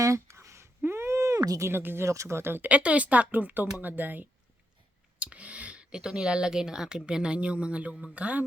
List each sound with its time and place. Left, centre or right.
0.0 s a sound: right
1.6 s speech: right
2.0 s speech: right
2.6 s speech: right